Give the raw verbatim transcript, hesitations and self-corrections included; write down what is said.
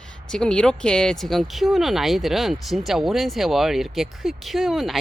지금 이렇게 지금 키우는 아이들은 진짜 오랜 세월 이렇게 크, 키운 아이.